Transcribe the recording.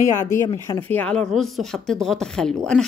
مية عادية من الحنفية على الرز، وحطيت غطا خل. وأنا.